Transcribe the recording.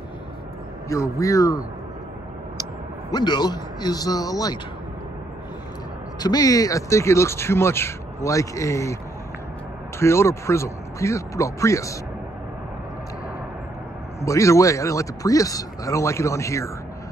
Your rear window is light. To me, I think it looks too much like a Toyota Prism, no, Prius. But either way, I didn't like the Prius. I don't like it on here.